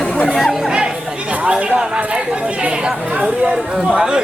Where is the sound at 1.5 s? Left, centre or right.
Right.